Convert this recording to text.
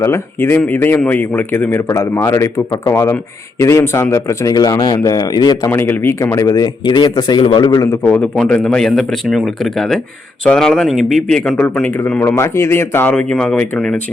இதயம் நோய் உங்களுக்கு எதுவும் ஏற்படாது. மாரடைப்பு, பக்கவாதம், இதயம் சார்ந்த பிரச்சனைகளான அந்த இதய தமனிகள் வீக்கம் அடைவது, இதய தசைகள் வலுவிழந்து போவது போன்ற இந்த மாதிரி எந்த பிரச்சனையுமே உங்களுக்கு இருக்காது. ஸோ அதனால தான் நீங்கள் பிபியை கண்ட்ரோல் பண்ணிக்கிறது மூலமாக இதயத்தை ஆரோக்கியமாக வைக்கணும்னு நினைச்சிங்கன்னா.